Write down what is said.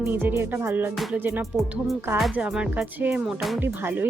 নিজেরই একটা ভালো লাগছিল যে না, প্রথম কাজ আমার কাছে মোটামুটি ভালোই।